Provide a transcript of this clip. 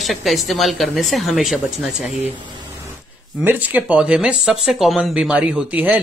का इस्तेमाल करने से हमेशा बचना चाहिए। मिर्च के पौधे में सबसे कॉमन बीमारी होती है।